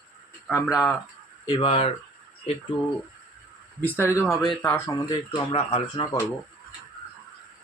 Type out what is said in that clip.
আমরা এবার একটু বিস্তারিতভাবে তার সম্বন্ধে একটু আমরা আলোচনা করব।